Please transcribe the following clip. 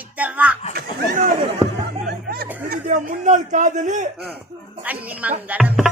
இதுக்கு என் முன்னாள் காதலி. கன்னிமங்கலம்.